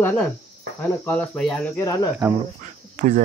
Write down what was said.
होइन होइन कलश भइहाल्यो के होइन। हाम्रो पूजा।